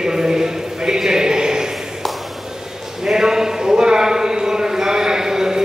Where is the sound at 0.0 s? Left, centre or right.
Centre.